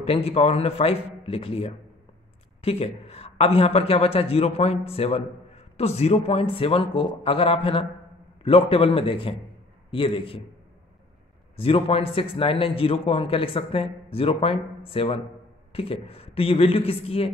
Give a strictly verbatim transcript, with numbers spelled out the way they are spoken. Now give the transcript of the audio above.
Ten की power हमने five लिख लिया, ठीक है। अब यहाँ पर क्या बचा, zero point seven. तो zero point seven को अगर आप है ना लॉग टेबल में देखें, ये देखिए zero point six nine nine zero को हम क्या लिख सकते हैं, zero point seven, ठीक है। तो ये वैल्यू किसकी है?